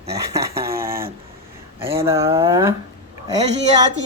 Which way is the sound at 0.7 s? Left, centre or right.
Right.